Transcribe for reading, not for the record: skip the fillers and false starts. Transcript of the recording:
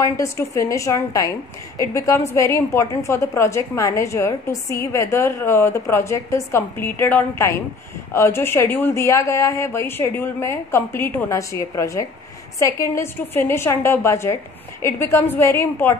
Point is to finish on time. It becomes very important for the project manager to see whether the project is completed on time. जो schedule दिया गया है वही schedule में complete होना चाहिए project. Second is to finish under budget. It becomes very important.